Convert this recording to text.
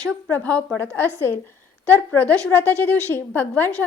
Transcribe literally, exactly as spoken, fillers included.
अशुभ प्रभाव पडत असेल तर प्रदोष व्रताच्या दिवशी भगवान.